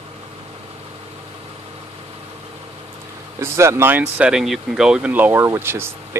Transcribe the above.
This is at 9 setting. You can go even lower, which is the